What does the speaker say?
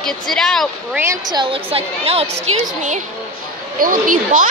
Gets it out. Ranta looks like, no, excuse me. It will be